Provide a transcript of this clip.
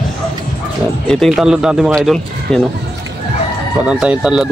Yan. Ito yung tanlod natin mga idol. Yan o. Parang tayong tanlad.